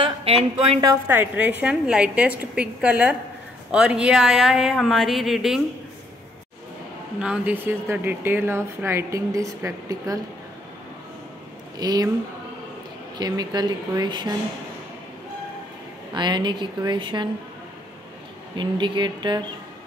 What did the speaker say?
End point of titration, lightest pink colour, और ये आया है हमारी reading. Now this is the detail of writing this practical. Aim, chemical equation, ionic equation, indicator.